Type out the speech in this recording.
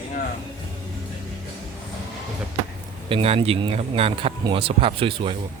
ครับเป็นงานหญิงครับ งานคัดหัวสภาพสวยๆครับผม